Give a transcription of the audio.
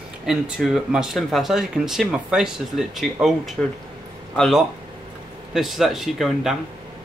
Into my Slimfast. As you can see, my face has literally altered a lot. This is actually going down.